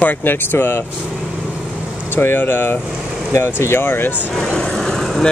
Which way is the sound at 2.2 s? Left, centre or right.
Left.